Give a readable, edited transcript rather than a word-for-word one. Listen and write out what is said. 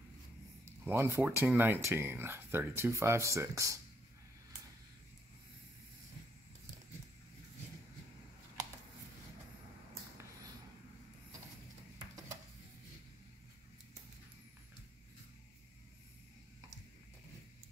1 14 19, 32 5 6.